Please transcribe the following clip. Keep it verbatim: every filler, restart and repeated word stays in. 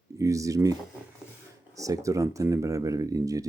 yüz yirmi sektör antenle beraber bir inceleyelim.